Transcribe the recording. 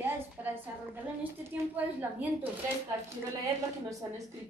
Para desarrollar en este tiempo de aislamiento. Presta, quiero leer lo que nos han escrito.